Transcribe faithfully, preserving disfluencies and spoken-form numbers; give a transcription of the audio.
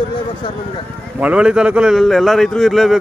ಇರ್ಲೇಬೇಕು ಸರ್ ನಮ್ಗೆ. ಮಳವಳ್ಳಿ ತಾಲೂಕಲ್ಲಿ ಎಲ್ಲ ಎಲ್ಲ ರೈತರಿಗೂ ಇರಲೇಬೇಕು.